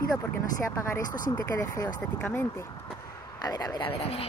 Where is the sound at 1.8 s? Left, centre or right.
Left.